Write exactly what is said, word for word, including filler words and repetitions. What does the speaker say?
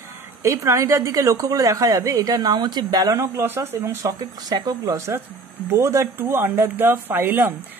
এই প্রাণীটার দিকে লক্ষ্য করলে দেখা যাবে এটার নাম হচ্ছে ব্যালানোগ্লসাস এবং Saccoglossus, both are two under the phylum.